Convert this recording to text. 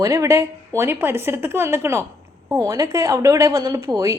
ഓനെവിടെ? ഓനീ പരിസരത്തേക്ക് വന്നിക്കണോ? ഓനൊക്കെ അവിടെ ഇവിടെ വന്നോണ്ട് പോയി.